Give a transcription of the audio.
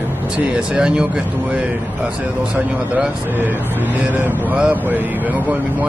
Sí, ese año que estuve hace 2 años atrás, fui líder de empujada, pues, y vengo con el mismo